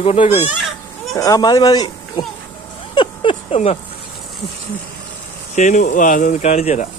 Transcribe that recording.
കൊണ്ടുപോയി. ആ മതി മതി. എന്നാ ഷെയ്നു വാ, അതൊന്ന് കാണിച്ചു തരാം.